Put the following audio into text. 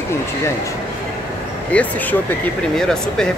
Seguinte, gente. Esse chopp aqui primeiro é super